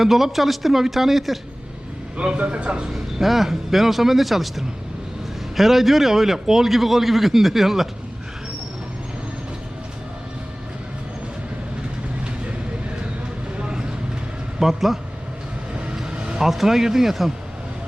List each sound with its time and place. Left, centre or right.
0.0 s a man's voice: centre
2.1 s a man's voice: right
2.9 s a man's voice: centre
13.6 s vehicle: right
14.6 s a man's voice: centre
16.4 s a man's voice: centre